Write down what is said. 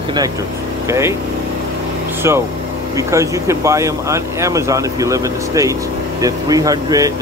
Connectors, okay? So, because you can buy them on Amazon if you live in the States, they're 300.